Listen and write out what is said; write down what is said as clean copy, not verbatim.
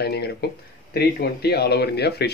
Shining இருக்கும். 320 all over India free.